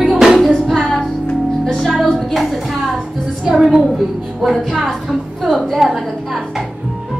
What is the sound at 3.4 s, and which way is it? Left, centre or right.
Speech, centre.